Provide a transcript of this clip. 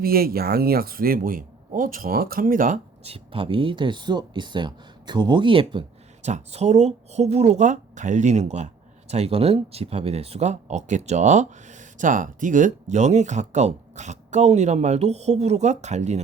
B의 양이약수의 모임. 정확합니다. 집합이 될 수 있어요. 교복이 예쁜. 자, 서로 호불호가 갈리는 거야. 자, 이거는 집합이 될 수가 없겠죠. 자, 디귿 0에 가까운. 가까운이란 말도 호불호가 갈리는.